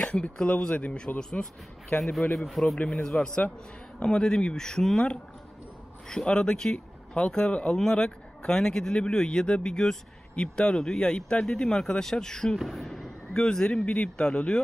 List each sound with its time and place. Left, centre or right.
0.0 s speech: centre
2.3 s speech: centre
2.8 s speech: centre
6.0 s speech: centre